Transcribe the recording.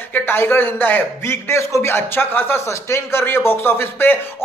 कि टाइगर जिंदा है वीकडेज को भी अच्छा खासा सस्टेन कर रही है बॉक्स ऑफिस पे।